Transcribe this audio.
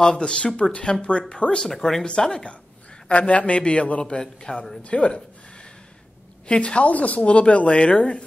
of the super temperate person, according to Seneca. And that may be a little bit counterintuitive. He tells us a little bit later